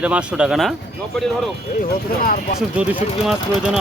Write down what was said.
এটা 500 টাকা না? যদি শুটকি মাছ প্রয়োজন।